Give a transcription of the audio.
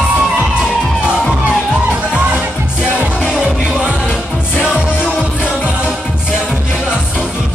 Se aude o vioară, se aude un tramvai, se aude glasul.